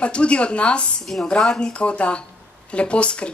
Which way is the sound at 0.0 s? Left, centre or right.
Left.